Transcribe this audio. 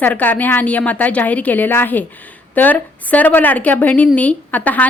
सरकारने हा नियम आता जाहीर केलेला आहे. तर सर्व लाडक्या बहिणींनी आता हा